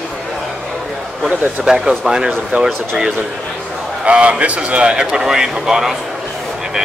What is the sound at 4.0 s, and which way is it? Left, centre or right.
A man's voice, right.